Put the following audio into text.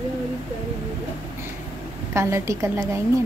काला टीका लगाएंगे।